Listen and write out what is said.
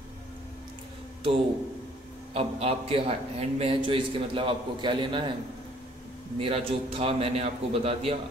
तो अब आपके हैंड में है चॉइस के मतलब आपको क्या लेना है। मेरा जो था मैंने आपको बता दिया।